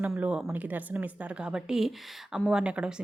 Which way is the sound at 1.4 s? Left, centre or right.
Centre.